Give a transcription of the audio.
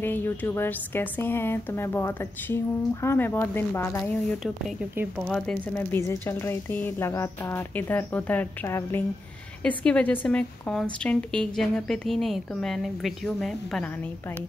मेरे यूट्यूबर्स कैसे हैं? तो मैं बहुत अच्छी हूँ। हाँ, मैं बहुत दिन बाद आई हूँ यूट्यूब पे, क्योंकि बहुत दिन से मैं बिज़ी चल रही थी, लगातार इधर उधर ट्रैवलिंग, इसकी वजह से मैं कांस्टेंट एक जगह पे थी नहीं, तो मैंने वीडियो में बना नहीं पाई।